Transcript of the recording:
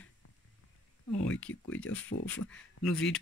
Ai, que coisa fofa. No vídeo.